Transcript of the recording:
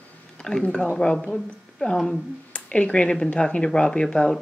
I can call Rob. Eddie Grant had been talking to Robbie about